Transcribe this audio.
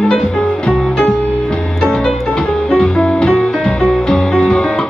(no speech)